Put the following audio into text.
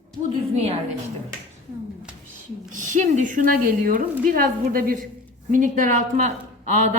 Bu düzgün yerleşti. Şimdi şuna geliyorum. Biraz burada bir minik daraltma A'dan.